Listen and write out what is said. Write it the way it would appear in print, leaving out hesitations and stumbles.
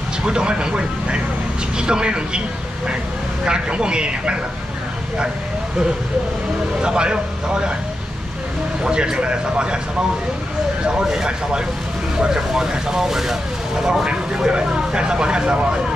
一尾当咧两尾，哎，一支当咧两支，哎，敢若强讲硬尔，免啦，来，300了，300了，我这先来300，300块，300块，300了，我这无300块了，300块两这来，300，300。